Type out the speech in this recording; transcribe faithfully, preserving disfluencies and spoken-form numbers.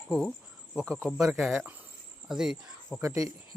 ఒక కొబ్బరికాయ, అది ఒకటి.